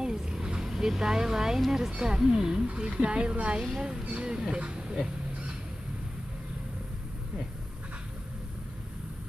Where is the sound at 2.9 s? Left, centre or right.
Right.